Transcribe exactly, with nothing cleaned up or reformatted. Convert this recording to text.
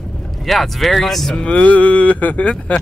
Yeah, it's very smooth.